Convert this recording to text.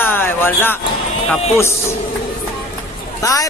Ay, wala. Kapos. Time.